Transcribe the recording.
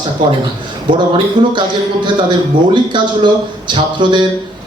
করে না, বরং অনেকগুলো কাজের মধ্যে তাদের মৌলিক কাজ হলো ছাত্রদের